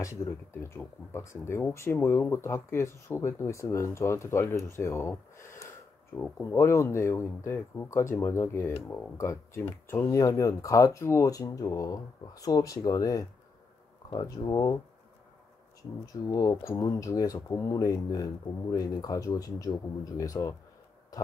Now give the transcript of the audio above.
다시 들어있기 때문에 조금 빡센데 혹시 뭐 이런 것도 학교에서 수업했던 거 있으면 저한테도 알려주세요. 조금 어려운 내용인데 그것까지 만약에 뭐 그러니까 지금 정리하면 가주어 진주어 수업 시간에 가주어 진주어 구문 중에서 본문에 있는 가주어 진주어 구문 중에서.